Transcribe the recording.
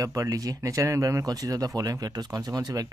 आप पढ़ लीजिए। Nature and environment consist of the following factors, कौन से कौन से?